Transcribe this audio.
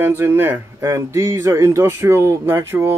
In there, and these are industrial natural.